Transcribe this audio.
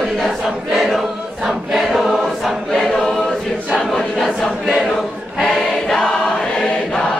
Hey da, hey da.